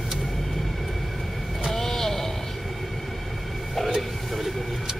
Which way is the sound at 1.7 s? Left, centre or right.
Centre.